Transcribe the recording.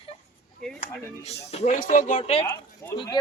Rohit so got it. He gave.